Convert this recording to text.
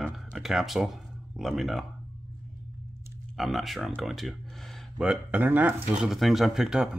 a Kapsule, let me know. I'm not sure I'm going to. But other than that, those are the things I picked up.